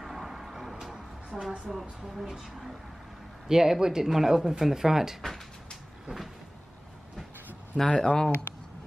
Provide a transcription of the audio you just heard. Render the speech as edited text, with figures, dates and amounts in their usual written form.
So unless someone was holding it shut. Yeah, it didn't want to open from the front. Not at all.